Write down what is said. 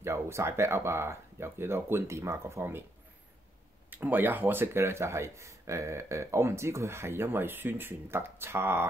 有晒 backup 啊，有幾多個觀點啊，各方面。咁唯一可惜嘅咧就係，我唔知佢係因為宣傳得差。